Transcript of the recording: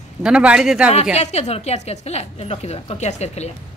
ଧନ, ବାଡ଼ି ଦେ ତା ଅପେକ୍ଷା। କ୍ୟାଚ୍ କ୍ୟାଚ୍ ଧର, କ୍ୟାଚ୍ କ୍ୟାଚ୍ ଖେଲା, ରଖିଦେବା। କ୍ୟାଚ୍ କ୍ୟାଚ୍ ଖେଳିବା।